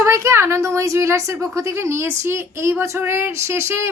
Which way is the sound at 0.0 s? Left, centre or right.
Right.